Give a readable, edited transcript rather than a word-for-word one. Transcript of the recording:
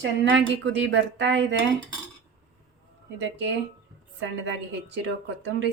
ಚೆನ್ನಾಗಿ ಕುದಿ ಬರ್ತಾ ಇದೆ. ಇದಕ್ಕೆ ಸಣ್ಣದಾಗಿ ಹೆಚ್ಚಿರೋ ಕೊತ್ತಂಬರಿ.